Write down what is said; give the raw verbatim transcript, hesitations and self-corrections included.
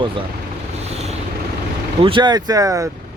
Получається.